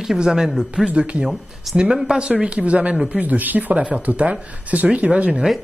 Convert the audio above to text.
Qui vous amène le plus de clients, ce n'est même pas celui qui vous amène le plus de chiffre d'affaires total, c'est celui qui va générer